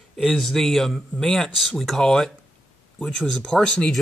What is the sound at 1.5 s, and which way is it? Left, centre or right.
Speech, centre.